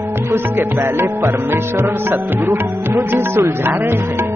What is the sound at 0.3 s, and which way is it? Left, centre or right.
Music, right.